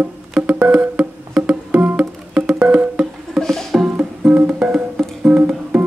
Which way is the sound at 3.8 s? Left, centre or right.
Right.